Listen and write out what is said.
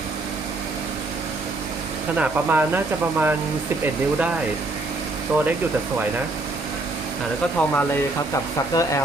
ขนาดประมาณน่าจะประมาณ 11 นิ้วได้ ตัวเล็กอยู่แต่สวยนะ แล้วก็ทองมาเลยครับกับซักเกอร์ L.